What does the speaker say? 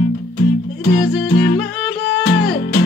It isn't in my blood.